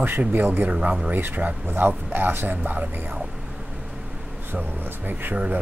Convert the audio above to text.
I should be able to get it around the racetrack without the ass end bottoming out. So let's make sure that